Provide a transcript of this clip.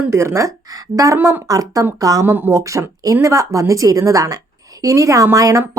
തീർന്ന് ധർമ്മം, അർത്ഥം, കാമം, മോക്ഷം എന്നിവ വന്നു ചേരുന്നതാണ്. ഇനി രാമായണം.